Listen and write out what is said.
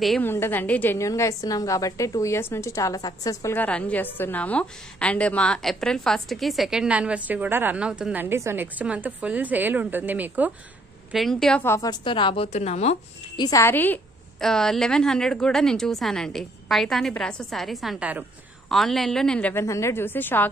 ఏం ఉండదండి. జెన్యున్గా ఇస్తున్నాం కాబట్టి 2 ఇయర్స్ నుంచి చాలా సక్సెస్ఫుల్గా రన్ చేస్తున్నాము. అండ్ మా ఏప్రిల్ 1కి సెకండ్ యానివర్సరీ కూడా రన్ అవుతుందండి. So next month full sale ఉంటుంది మీకు. Plenty of ఆఫర్స్తో రాబోతున్నాము. ఈ శారీ 1100 కూడా నేను చూసానండి. పైథానీ బ్రాసో శారీస్ అంటారు. ఆన్లైన్లో నేను 1100 చూసి షాక్.